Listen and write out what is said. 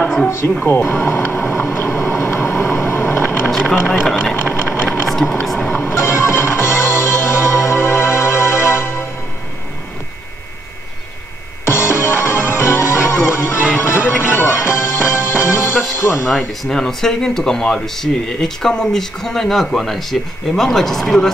進行。時間ないからね、はい、スキップですね。全体的には難しくはないですね。制限とかもあるし、駅間も短く、そんなに長くはないし、万が一スピード出